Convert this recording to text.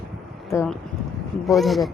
তো বোঝা যাচ্ছে।